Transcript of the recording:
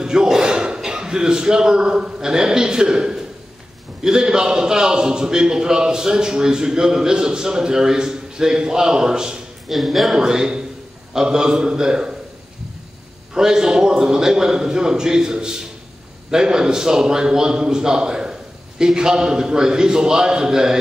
Joy to discover an empty tomb. You think about the thousands of people throughout the centuries who go to visit cemeteries to take flowers in memory of those that are there. Praise the Lord that when they went to the tomb of Jesus, they went to celebrate one who was not there. He conquered the grave. He's alive today.